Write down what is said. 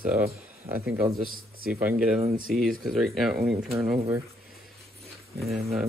So I think I'll just see if I can get it unseized, because right now it won't even turn over. And I'm